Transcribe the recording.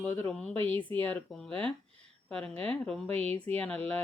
போது ரொம்ப ஈஸியாக இருக்குங்க. பாருங்கள், ரொம்ப ஈஸியாக நல்லா.